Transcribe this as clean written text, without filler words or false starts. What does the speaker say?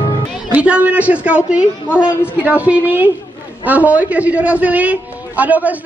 Vítáme naše skauty, Mohelnický delfíny. Ahoj, kteří dorazili a dovezli.